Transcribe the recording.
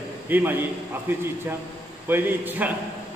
ही माझी अखेरची इच्छा. पहिली इच्छा.